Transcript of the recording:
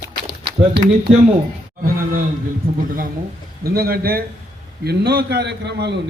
ప్రతి నిత్యము అభినందనలు తెలుపుకుంటున్నాము. ఎందుకంటే ఎన్నో కార్యక్రమాలు.